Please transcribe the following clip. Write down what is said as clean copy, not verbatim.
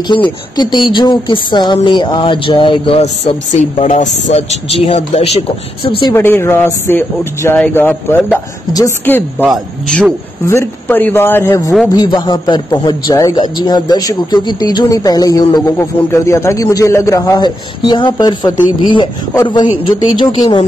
देखेंगे कि तेजो के सामने आ जाएगा सबसे बड़ा सच। जी हाँ दर्शकों, सबसे बड़े राज से उठ जाएगा पर्दा, जिसके बाद जो विर्क परिवार है वो भी वहां पर पहुंच जाएगा। जी हाँ दर्शकों, क्योंकि तेजो ने पहले ही उन लोगों को फोन कर दिया था कि मुझे लग रहा है यहाँ पर फतेह भी है, और वहीं जो तेजो के